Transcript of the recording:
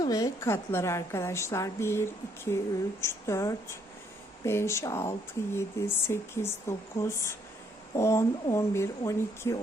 Ve katları arkadaşlar. 1, 2, 3, 4, 5, 6, 7, 8, 9, 10, 11, 12,